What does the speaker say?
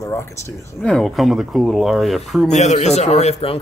the rockets too. So. Yeah, it'll come with a cool little RAF crewman. Yeah, there is an RAF ground.